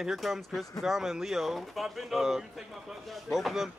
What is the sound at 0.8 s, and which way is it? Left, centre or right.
A man's voice, centre.